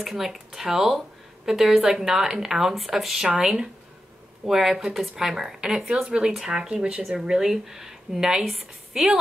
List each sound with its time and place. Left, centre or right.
0.0 s speech: centre
6.0 s speech: right